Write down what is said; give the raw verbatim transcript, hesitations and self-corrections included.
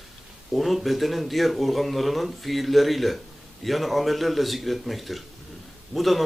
Onu bedenin diğer organlarının fiilleriyle yani amellerle zikretmektir. Bu da.